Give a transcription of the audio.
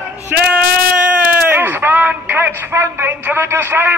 Shame! This man cuts funding to the disabled.